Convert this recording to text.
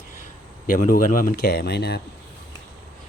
เดี๋ยวมาดูกันว่ามันแก่ไหมนะครับ